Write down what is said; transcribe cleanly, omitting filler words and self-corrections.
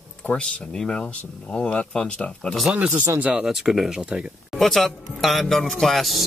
Of course, and emails and all of that fun stuff. But as long as the sun's out, that's good news. I'll take it. What's up? I'm done with class.